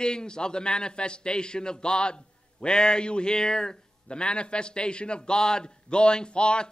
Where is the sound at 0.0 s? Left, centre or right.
Left.